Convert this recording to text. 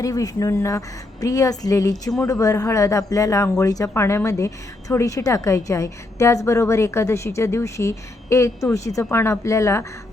विष्णूंना प्रिय असलेली चिमूटभर हळद आपल्याला आंघोळीच्या पाण्यामध्ये थोडीशी टाकायची आहे. त्याचबरोबर एकादशीच्या दिवशी एक तुळशीचं पान आपल्याला.